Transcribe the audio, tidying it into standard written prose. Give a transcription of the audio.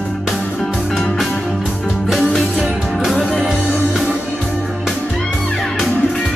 Then we take Berlin.